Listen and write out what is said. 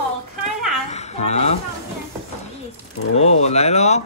开来，压在上面是什么意思？哦，来咯。